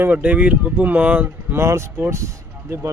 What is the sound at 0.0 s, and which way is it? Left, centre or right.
Speech, right.